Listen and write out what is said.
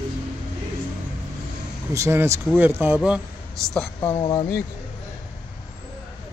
كوسانات cuir tabac، سطح panoramique.